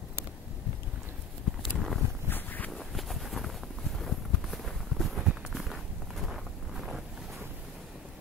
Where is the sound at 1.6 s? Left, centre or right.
Centre.